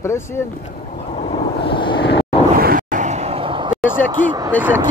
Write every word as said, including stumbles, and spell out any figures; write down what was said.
Aprecien. Desde aquí, desde aquí.